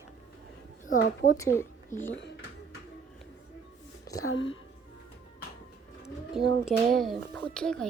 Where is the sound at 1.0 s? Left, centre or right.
Left.